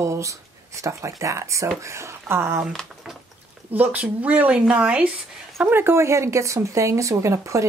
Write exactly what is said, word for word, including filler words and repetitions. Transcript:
Stuff like that. So, um, looks really nice. I'm gonna go ahead and get some things. We're gonna put it.